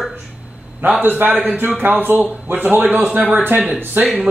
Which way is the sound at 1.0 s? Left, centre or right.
Right.